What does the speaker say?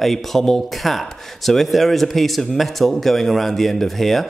A pommel cap. So if there is a piece of metal going around the end of here,